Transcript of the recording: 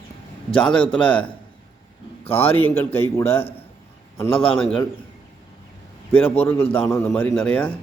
ஜாதகத்தில் காரியங்கள் கைகூட அன்னதானங்கள், பிற பொருள்கள் தானம், இந்த மாதிரி நிறையா.